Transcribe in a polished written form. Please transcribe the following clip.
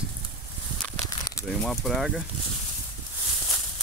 Vem uma praga.